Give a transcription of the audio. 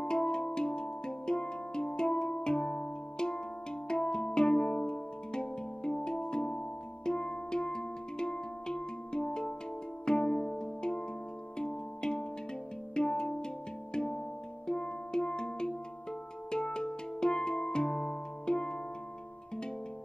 (no speech)